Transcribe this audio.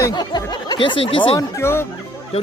Kissing, kissing.